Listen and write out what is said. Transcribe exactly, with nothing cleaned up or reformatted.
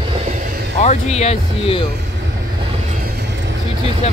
R G S U two two seven.